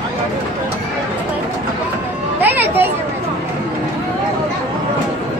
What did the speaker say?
Deze.